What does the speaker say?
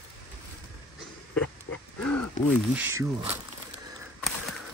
Ой, еще.